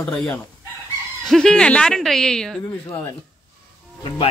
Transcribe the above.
Try ആണോ? എല്ലാരും try ചെയ്യും. Viswanathan. Good bye.